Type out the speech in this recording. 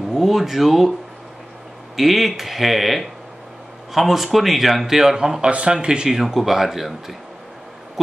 वो जो एक है हम उसको नहीं जानते और हम असंख्य चीजों को बाहर जानते।